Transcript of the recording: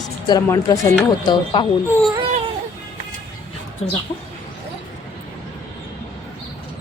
जरा मन प्रसन्न होतं पाहून. चल दाखव.